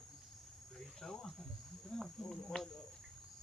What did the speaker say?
Tawa.